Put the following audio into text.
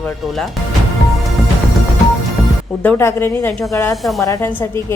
टोला. उद्धव ठाकरेंनी त्यांच्या काळात मराठ्यांसाठी.